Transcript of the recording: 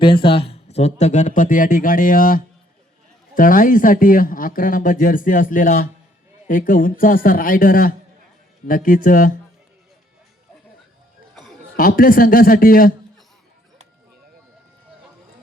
Pencil स्वतः गणपती या ठिकाणी चढाईसाठी 11 नंबर जर्सी असलेला एक उंच असा रायडर नक्कीच आपल्या संघासाठी.